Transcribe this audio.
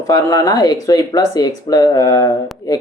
ஃபார்முலானா xy plus x plus.